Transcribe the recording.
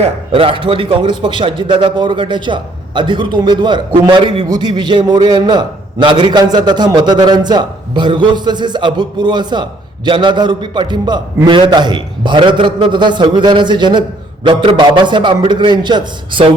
राष्ट्रवादी काँग्रेस पक्ष अजितदादा पवार गटाच्या अधिकृत उमेदवार कुमारी विभूती विजय मोरे यांना नागरिकांचा तथा मतदारांचा भरघोस तसेच अभूतपूर्व असा जनाधारूपी पाठिंबा मिळत आहे. भारतरत्न तथा संविधानाचे जनक डॉक्टर बाबासाहेब आंबेडकर यांच्याच.